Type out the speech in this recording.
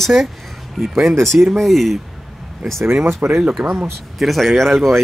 Y pueden decirme y venimos por él y lo quemamos. ¿Quieres agregar algo ahí?